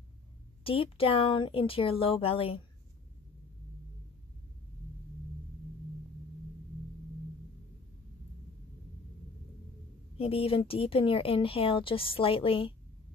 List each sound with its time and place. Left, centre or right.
0.7 s speech: centre
10.1 s speech: left